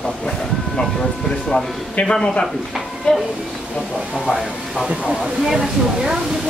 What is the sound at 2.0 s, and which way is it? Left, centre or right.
Speech, centre.